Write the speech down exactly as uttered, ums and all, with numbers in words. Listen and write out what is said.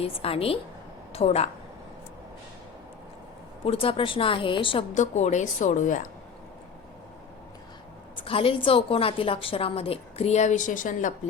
आणि थोडा. पुढचा प्रश्न आहे, शब्द कोडे सोडवूया. खालील चौकोनातील अक्षरामध्ये क्रियाविशेषण लपले.